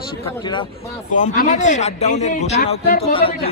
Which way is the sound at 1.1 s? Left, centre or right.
Left.